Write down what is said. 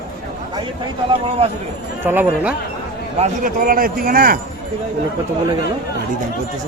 তলা বড় না? বাসুরে তলাটা এদিকে না। উনি কত বলে গেল? গাড়ি দাম করতেছে।